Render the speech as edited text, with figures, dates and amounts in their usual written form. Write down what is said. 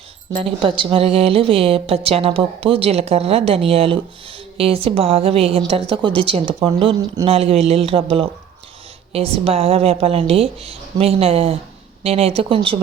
దానికి పచ్చిమిరకాయలు, పచ్చెనపప్పు, జీలకర్ర, ధనియాలు వేసి బాగా వేగిన తర్వాత కొద్ది చింతపండు, 4 వెల్లుల్లి రబ్బలు వేసి బాగా వేపాలండి. మీకు నేనైతే కొంచెం.